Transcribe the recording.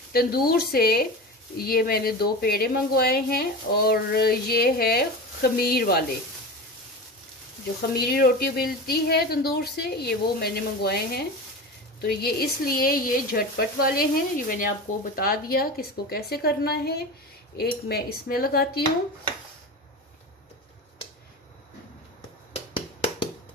तंदूर से ये मैंने 2 पेड़े मंगवाए हैं और ये है खमीर वाले, जो खमीरी रोटी मिलती है तंदूर से, ये वो मैंने मंगवाए हैं। तो ये इसलिए ये झटपट वाले हैं। ये मैंने आपको बता दिया कि इसको कैसे करना है। एक मैं इसमें लगाती हूँ।